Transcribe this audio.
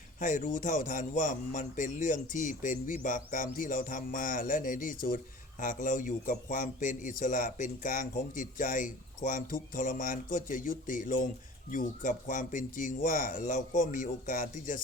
ให้รู้เท่าทันว่ามันเป็นเรื่องที่เป็นวิบากกรรมที่เราทำมาและในที่สุด หากเราอยู่กับความเป็นอิสระเป็นกลางของจิตใจ ความทุกข์ทรมานก็จะยุติลง อยู่กับความเป็นจริงว่าเราก็มีโอกาสที่จะ